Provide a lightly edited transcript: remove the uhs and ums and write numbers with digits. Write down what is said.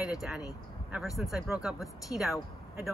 To any. Ever since I broke up with Tito, I don't.